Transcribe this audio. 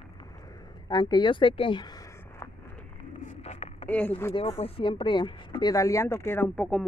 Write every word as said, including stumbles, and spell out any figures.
Aunque yo sé que el video pues siempre pedaleando queda un poco